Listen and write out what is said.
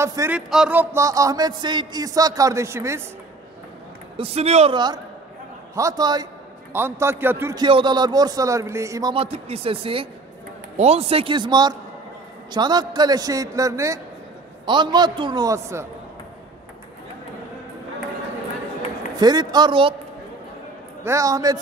Ferit Arrop'la Ahmet Seyit İsa kardeşimiz ısınıyorlar. Hatay, Antakya Türkiye Odalar Borsalar Birliği İmam Hatip Lisesi 18 Mart Çanakkale şehitlerini anma turnuvası. Ferit Arrop ve Ahmet